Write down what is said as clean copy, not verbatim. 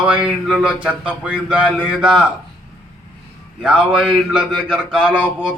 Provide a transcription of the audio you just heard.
50 ఇండ్లలో చెత్త పోయిందా లేదా? 50 ఇండ్ల దగ్గర కాలువ.